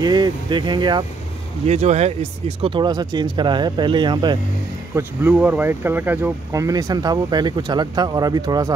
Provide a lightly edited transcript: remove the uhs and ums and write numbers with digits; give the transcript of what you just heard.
ये देखेंगे आप, ये जो है इसको थोड़ा सा चेंज करा है। पहले यहाँ पे कुछ ब्लू और वाइट कलर का जो कॉम्बिनेशन था वो पहले कुछ अलग था और अभी थोड़ा सा।